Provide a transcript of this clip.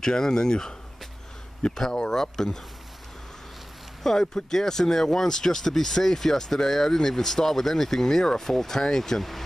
And then you power up, and I put gas in there once just to be safe yesterday. I didn't even start with anything near a full tank, and